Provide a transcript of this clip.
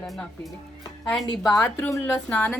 నా feeling. And ఈ బాత్రూంలో స్నానం.